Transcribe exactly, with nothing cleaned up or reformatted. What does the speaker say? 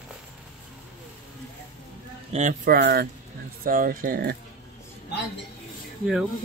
And fur. So here. Yeah.